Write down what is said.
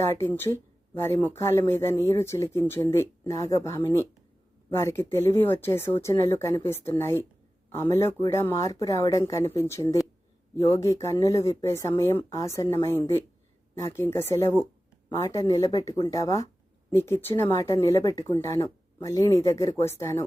దాటించి వారి ముఖాల మీద నీరు చిలికించింది నాగభామిని. వారికి తెలివి వచ్చే సూచనలు కనిపిస్తున్నాయి. ఆమెలో కూడా మార్పు రావడం కనిపించింది. యోగి కన్నులు విప్పే సమయం ఆసన్నమైంది. నాకింక సెలవు. మాట నిలబెట్టుకుంటావా? నీకిచ్చిన మాట నిలబెట్టుకుంటాను. మళ్ళీ నీ దగ్గరకు వస్తాను.